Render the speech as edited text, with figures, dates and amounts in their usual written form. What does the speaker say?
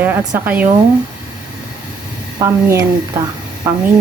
At saka yung paminta.